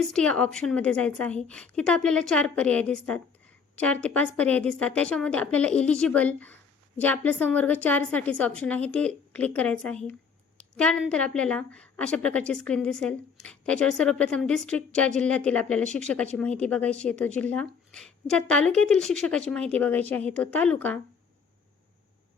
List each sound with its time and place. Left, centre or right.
0.1 s a woman's voice: centre